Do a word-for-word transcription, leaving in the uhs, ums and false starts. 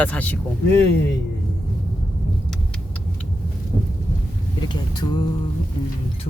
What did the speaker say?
사시고 예, 예, 예. 이렇게 두, 음, 두.